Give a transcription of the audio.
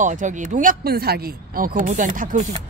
저기 농약 분사기. 그거보단 다 그거.